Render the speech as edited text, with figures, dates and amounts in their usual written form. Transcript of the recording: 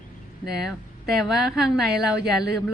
แล้ว แต่ว่าข้างในเราอย่าลืม